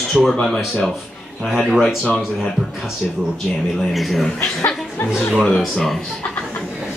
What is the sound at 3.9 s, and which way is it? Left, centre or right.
Speech, centre.